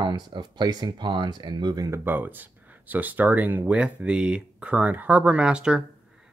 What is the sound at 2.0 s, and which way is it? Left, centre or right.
Speech, right.